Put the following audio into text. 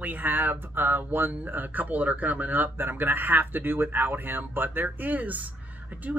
Have a couple that are coming up that I'm going to have to do without him, but I do